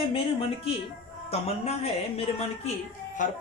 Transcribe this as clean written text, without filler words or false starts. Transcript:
मेरे मन की तमन्ना है, मेरे मन की हर।